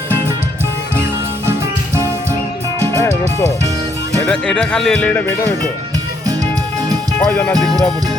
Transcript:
হ্যাঁ দোস্ত, এটা খালি এলে এটা বেটার হইতো। কয়জন আছি পুরাপুরি?